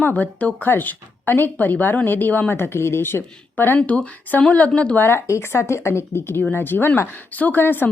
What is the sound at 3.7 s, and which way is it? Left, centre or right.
A woman's voice, left.